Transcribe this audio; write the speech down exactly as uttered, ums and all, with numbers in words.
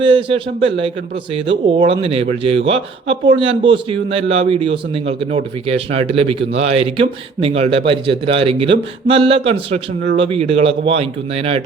ചെയ്ത ശേഷം bell icon press ചെയ്ത് ഓളെന്ന് എനേബിൾ ചെയ്യുക. അപ്പോൾ ഞാൻ പോസ്റ്റ് ചെയ്യുന്ന എല്ലാ വീഡിയോസും നിങ്ങൾക്ക് നോട്ടിഫിക്കേഷനായിട്ട് ലഭിക്കുന്നതായിരിക്കും. നിങ്ങളുടെ പരിചയത്തിൽ ആരെങ്കിലും നല്ല കൺസ്ട്രക്ഷനിലുള്ള വീടുകളൊക്കെ വാങ്ങിക്കുന്നതിനായിട്ട്.